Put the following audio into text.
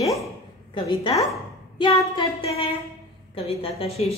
कविता याद करते हैं। कविता का शीर्षक।